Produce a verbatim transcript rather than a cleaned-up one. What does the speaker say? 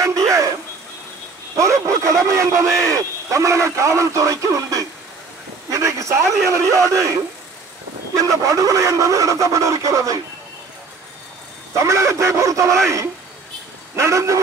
வேண்டிய பொறுப்பு கடமை என்பது தமிழக காவல்துறைக்கு உண்டு. இன்றைக்கு சாதிய வெறியோடு இந்த படுகொலை என்பது நடத்தப்பட்டிருக்கிறது. தமிழகத்தை பொறுத்தவரை நடந்து.